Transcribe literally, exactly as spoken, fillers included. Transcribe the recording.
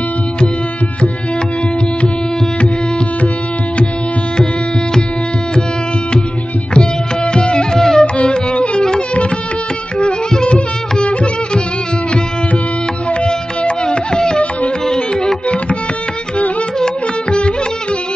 (no speech)